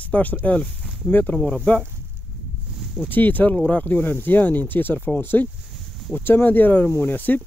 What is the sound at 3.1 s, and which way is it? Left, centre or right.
Speech, left.